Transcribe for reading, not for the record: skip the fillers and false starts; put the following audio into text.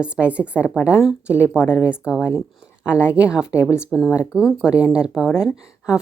స్పైసీకి సరిపడా chilli powder వేసుకోవాలి. అలాగే half table spoon వరకు coriander powder, half.